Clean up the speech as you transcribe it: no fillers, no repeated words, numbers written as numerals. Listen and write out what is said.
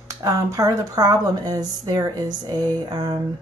Part of the problem is there is a